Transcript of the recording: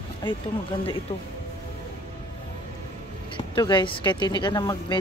Ay, ito maganda ito. Ito guys, kahit hindi ka na mag